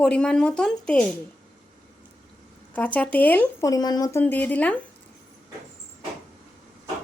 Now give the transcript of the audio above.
পরিমাণ মতন তেল, কাঁচা তেল পরিমাণ মতন দিয়ে দিলাম।